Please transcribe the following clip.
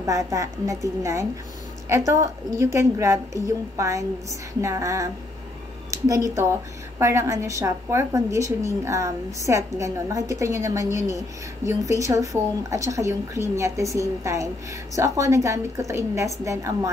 Bata na tignan. Ito, you can grab yung Pond's na ganito. Parang ano siya, pore conditioning set, gano'n. Makikita nyo naman yun eh. Yung facial foam at saka yung cream niya at the same time. So, ako, nagamit ko to in less than a month.